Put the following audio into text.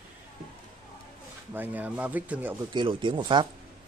Vành Mavic thương hiệu cực kỳ nổi tiếng của Pháp.